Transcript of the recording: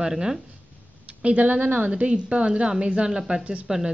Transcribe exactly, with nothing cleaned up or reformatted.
பாருங்கள். இதெல்லாம் தான் நான் வந்துட்டு இப்போ வந்துட்டு அமேசானில் பர்ச்சேஸ் பண்ணது.